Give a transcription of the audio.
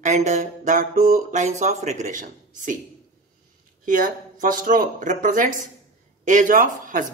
And the two lines of regression. See, here first row represents age of husband.